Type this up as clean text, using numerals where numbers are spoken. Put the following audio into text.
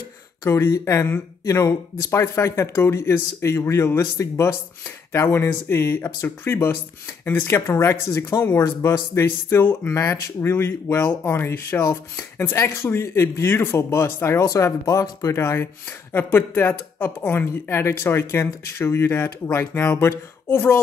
Cody. And, you know, despite the fact that Cody is a realistic bust, that one is a episode 3 bust, and this Captain Rex is a Clone Wars bust, they still match really well on a shelf. And it's actually a beautiful bust. I also have a box, but I put that up on the attic, so I can't show you that right now. But overall,